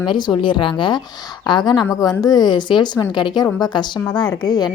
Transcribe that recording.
மாதிரி சொல்லிடுறாங்க. ஆக நமக்கு வந்து சேல்ஸ்மேன் கிடைக்க ரொம்ப கஷ்டமாக தான் இருக்குது.